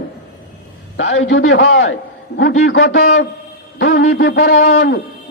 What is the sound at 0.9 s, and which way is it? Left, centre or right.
A man's voice, left.